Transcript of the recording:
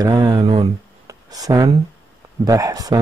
جيران. سن بحثا.